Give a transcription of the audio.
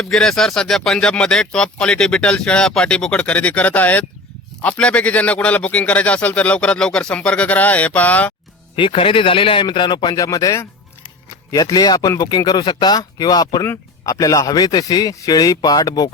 गिरे सर सध्या पंजाबमध्ये top quality beetle शेळ्या, पाटी, बोकड खरेदी करत आहेत. आपल्यापैकी ज्यांना कुणाला बुकिंग करायचं असेल तर लवकरात लवकर संपर्क करा. हे पहा, ही खरेदी झालेली आहे मित्रांनो पंजाबमध्ये. यातली आपण बुकिंग करू शकता किंवा आपण आपल्याला हवी तशी शेळी, पाट, बोकड.